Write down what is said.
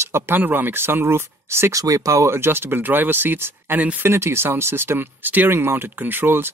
a panoramic sunroof, 6-way power adjustable driver seats, an infinity sound system, steering mounted controls,